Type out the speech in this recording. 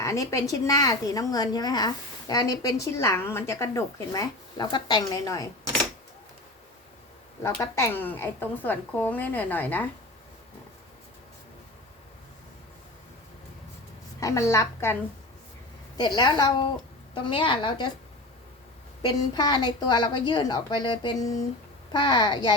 อันนี้เป็นชิ้นหน้าสีน้ำเงินใช่ไหมคะแล้วอันนี้เป็นชิ้นหลังมันจะกระดกเห็นไหมเราก็แต่งหน่อยๆเราก็แต่งไอ้ตรงส่วนโค้งนี่หน่อยๆนะ ให้มันรับกัน เสร็จแล้วเราตรงเนี้ยเราจะ เป็นผ้าในตัวเราก็ยื่นออกไปเลยเป็นผ้าใหญ่